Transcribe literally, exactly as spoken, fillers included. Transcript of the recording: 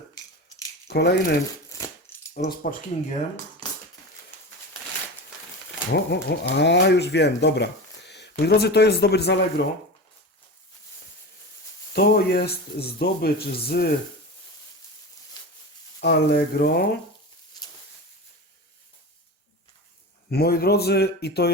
Kolejnym rozpaczkingiem. O, o, o, a już wiem, dobra. Moi drodzy, to jest zdobycz z Allegro. To jest zdobycz z Allegro. Moi drodzy, i to